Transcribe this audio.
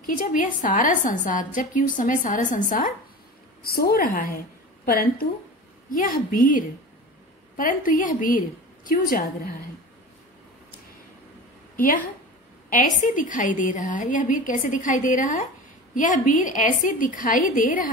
कि जब यह सारा संसार, जबकि उस समय सारा संसार सो रहा है, परंतु यह वीर क्यों जाग रहा है? यह ऐसे दिखाई दे रहा है। यह वीर कैसे दिखाई दे रहा है? यह वीर ऐसे दिखाई दे रहा।